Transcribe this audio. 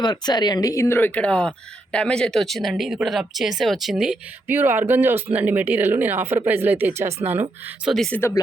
Work sari అండి. ఇందులో ఇక్కడ డ్యామేజ్ అయితే వచ్చిందండి. ఇది కూడా రబ్ చేసే వచ్చింది. ప్యూర్ ఆర్గంజా వస్తుందండి మెటీరియల్. నేను ఆఫర్ ప్రైస్లో అయితే ఇచ్చేస్తున్నాను. So this is the.